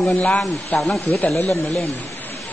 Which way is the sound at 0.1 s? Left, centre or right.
Left.